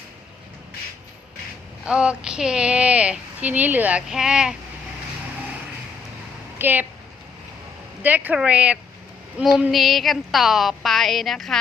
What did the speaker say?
โอเค ทีนี้เหลือแค่ เก็บ decorate มุมนี้กันต่อไปนะคะ